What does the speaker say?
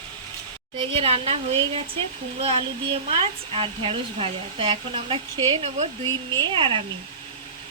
তো এই যে রান্না হয়ে গেছে, কুমড়ো আলু দিয়ে মাছ আর ঢেঁড়স ভাজা। তো এখন আমরা খেয়ে নেবো, দুই মেয়ে আর আমি।